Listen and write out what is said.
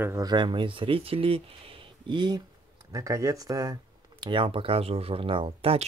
Уважаемые зрители, и наконец-то я вам показываю журнал Touch.